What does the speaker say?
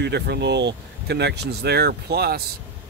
Two different little connections there, plus